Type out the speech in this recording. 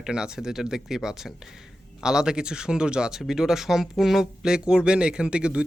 Pattern আছে, যেটা দেখতেই পাচ্ছেন, আলাদা কিছু সৌন্দর্য আছে। ভিডিওটা সম্পূর্ণ প্লে করবেন, এখান থেকে দুই।